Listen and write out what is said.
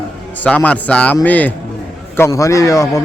สามารถ 3 มี ก้องธรณีมีบ่ บ่ม